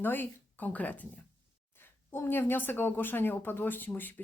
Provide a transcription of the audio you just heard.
No i konkretnie. U mnie wniosek o ogłoszenie upadłości musi być.